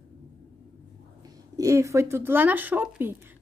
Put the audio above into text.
E foi tudo lá na Shopee.